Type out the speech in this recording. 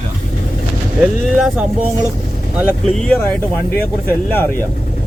എല്ലാ സംഭവങ്ങളും നല്ല ക്ലിയർ ആയിട്ട് വണ്ടിയെക്കുറിച്ച് എല്ലാം അറിയാം.